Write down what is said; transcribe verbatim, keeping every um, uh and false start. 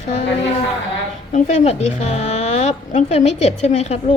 สวัสดีครับ น้องเฟรมสวัสดีครับ น้องเฟรมไม่เจ็บใช่ไหมครับลูก?